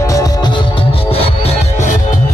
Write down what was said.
(no speech)